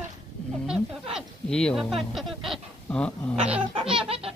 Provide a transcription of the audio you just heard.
Iyo.